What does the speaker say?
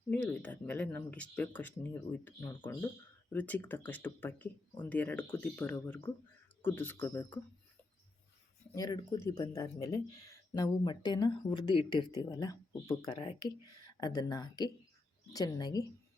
ನೀರು ಇದಾದಮೇಲೆ ನಮ್ಗೆ ಎಷ್ಟು ಬೇಕೋ ಅಷ್ಟು ನೀರು ಉಯ್ದು ನೋಡಿಕೊಂಡು ರುಚಿಗೆ ತಕ್ಕಷ್ಟು ಉಪ್ಪಾಕಿ ಒಂದು ಎರಡು ಕುದಿ ಬರೋವರೆಗೂ ಕುದಿಸ್ಕೋಬೇಕು. ಎರಡು ಕುದಿ ಬಂದಾದಮೇಲೆ ನಾವು ಮೊಟ್ಟೆನ ಹುರ್ದು ಇಟ್ಟಿರ್ತೀವಲ್ಲ, ಉಪ್ಪು ಖಾರ ಹಾಕಿ ಅದನ್ನು ಹಾಕಿ ಚೆನ್ನಾಗಿ.